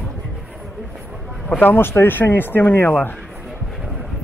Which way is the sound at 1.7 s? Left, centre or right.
Left.